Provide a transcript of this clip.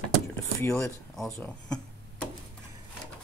Try to feel it also.